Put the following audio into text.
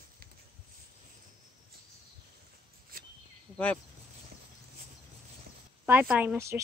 Bye. Bye-bye, Mr.